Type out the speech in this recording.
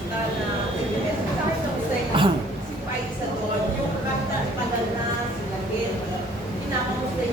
Na si Pai isa doon, yung kahit na tagal na sila Ken, kinakamusta.